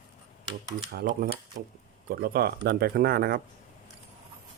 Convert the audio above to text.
มีขาล็อกนะครับต้องกดแล้วก็ดันไปข้างหน้านะครับ